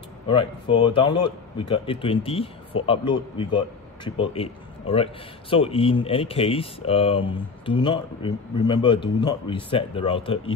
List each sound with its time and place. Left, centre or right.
0.3 s a man's voice: centre